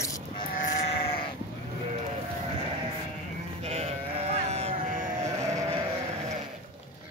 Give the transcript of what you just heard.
(no speech)